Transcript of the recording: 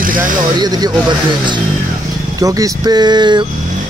दिखाएंगे। और ये देखिए ओवरब्रिज, क्योंकि इस पर।